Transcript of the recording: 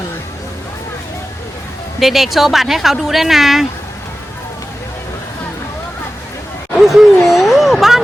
เด็กๆ โชว์บัตรให้เขาดูด้วยนะ โอ้โห บ้าน